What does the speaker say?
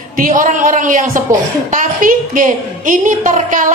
Di orang-orang yang sepuh. Tapi nggih, ini terkalah.